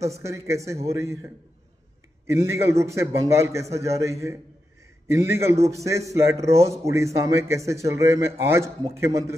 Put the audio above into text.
तस्करी कैसे हो रही है, इनलीगल रूप से बंगाल कैसा जा रही है, इनलीगल रूप से स्लैटर हाउस उड़ीसा में कैसे चल रहे हैं। मैं आज मुख्यमंत्री।